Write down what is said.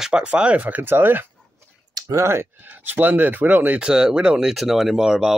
Flashback 5, I can tell you. Right, splendid. We don't need to know any more about.